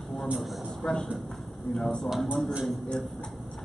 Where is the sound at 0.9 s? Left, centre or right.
Centre.